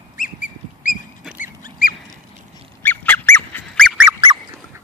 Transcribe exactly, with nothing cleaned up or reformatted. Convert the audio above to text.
(no speech)